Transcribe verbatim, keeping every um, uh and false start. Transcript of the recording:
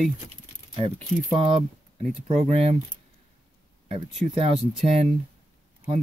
I have a key fob I need to program. I have a two thousand ten Hyundai.